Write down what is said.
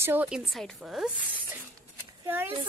Show inside first. Here is